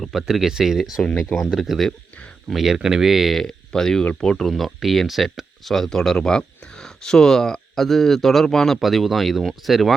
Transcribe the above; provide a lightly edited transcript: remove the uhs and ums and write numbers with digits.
ஒரு பத்திரிகை செய்தி. ஸோ இன்றைக்கி வந்திருக்குது. நம்ம ஏற்கனவே பதிவுகள் போட்டிருந்தோம் TN set. So அது தொடர்பாக, ஸோ அது தொடர்பான பதிவு தான் இதுவும். சரி.